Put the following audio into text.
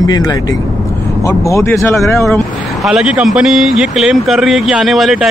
Ambient lighting, और बहुत ही अच्छा लग रहा है। और हम हालांकि कंपनी ये क्लेम कर रही है कि आने वाले टाइम।